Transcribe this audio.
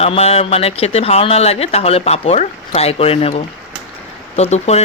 আমার মানে খেতে ভালো না লাগে তাহলে পাঁপড় ফ্রাই করে নেব। তো দুপুরে।